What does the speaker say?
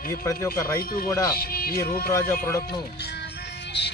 ఈ ప్రతి ఒక్క రైతు కూడా ఈ రూట్ రాజా ప్రోడక్ట్ను.